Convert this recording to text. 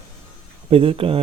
അപ്പോൾ ഇത്